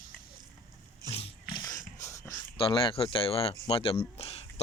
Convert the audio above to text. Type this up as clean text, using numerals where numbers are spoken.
ตอนแรกเข้าใจว่าจะ